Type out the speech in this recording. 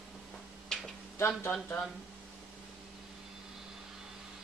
Dun dun dun.